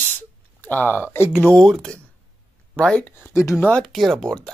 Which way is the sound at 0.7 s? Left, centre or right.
Left.